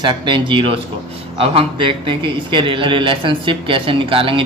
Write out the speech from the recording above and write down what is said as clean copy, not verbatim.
सकते हैं जीरोस को। अब हम देखते हैं कि इसके रिलेशनशिप कैसे निकालेंगे।